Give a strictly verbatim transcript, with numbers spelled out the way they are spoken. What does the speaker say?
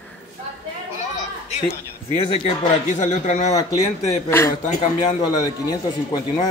Hola, hola. Sí, fíjese que por aquí salió otra nueva cliente, pero están cambiando a la de quinientos cincuenta y nueve.